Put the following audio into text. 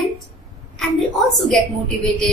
And will also get motivated.